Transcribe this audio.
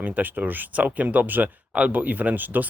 Pamiętać to już całkiem dobrze, albo i wręcz doskonale.